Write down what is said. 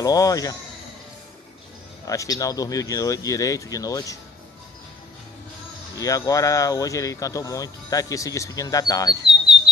Loja. Acho que não dormiu direito de noite. E agora hoje ele cantou muito. Tá aqui se despedindo da tarde.